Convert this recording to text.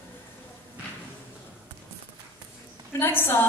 Our next song.